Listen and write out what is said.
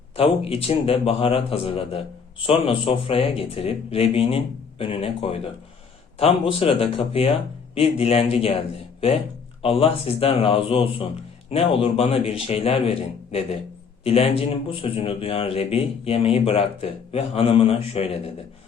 Tavuk için de baharat hazırladı. Sonra sofraya getirip Rebi'nin önüne koydu. Tam bu sırada kapıya bir dilenci geldi ve "Allah sizden razı olsun, ne olur bana bir şeyler verin" dedi. Dilencinin bu sözünü duyan Rebi yemeği bıraktı ve hanımına şöyle dedi.